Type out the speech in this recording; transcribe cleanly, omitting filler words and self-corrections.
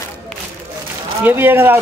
ये भी 1000।